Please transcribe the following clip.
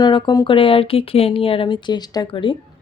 রকম করে আর কি খেয়ে নিয়ে আর আমি চেষ্টা করি।